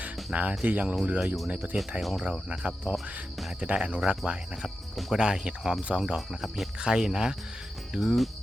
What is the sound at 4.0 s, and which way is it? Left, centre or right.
Speech, centre.